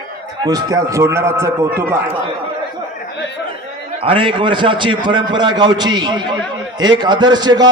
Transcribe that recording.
कुस्त्या जोडणाराचं कौतुक आहे. अनेक वर्षाची परंपरा गावची, एक आदर्श गाव.